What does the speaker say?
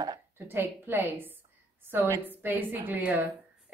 to take place. So it's basically a